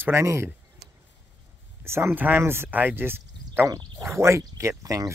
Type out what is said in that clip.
What I need. Sometimes I just don't quite get things.